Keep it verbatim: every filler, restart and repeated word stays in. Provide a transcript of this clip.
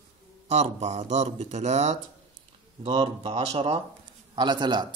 أربعة ضرب ثلاث ضرب عشرة على ثلاث.